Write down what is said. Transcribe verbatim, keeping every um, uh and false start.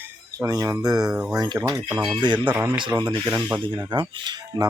So நீங்கள் வந்து வாங்கிக்கலாம். இப்போ நான் வந்து எந்த ராமேஸ்வரம் வந்து நிற்கிறேன்னு பார்த்தீங்கன்னாக்கா, நான்.